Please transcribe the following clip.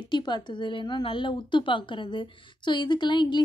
எட்டி பார்த்தது, இல்லைன்னா நல்லா உத்து பார்க்குறது. ஸோ இதுக்கெல்லாம் இங்கிலீஷ்.